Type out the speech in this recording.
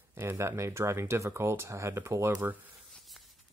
And that made driving difficult. I had to pull over.